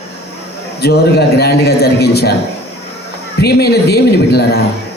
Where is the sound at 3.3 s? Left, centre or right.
Left.